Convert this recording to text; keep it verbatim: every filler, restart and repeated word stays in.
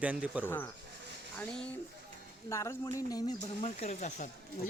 विद्यानिधी पर्वत. हां, आणि नारद मुनी नेहमी भ्रमण करत असतात म्हणजे.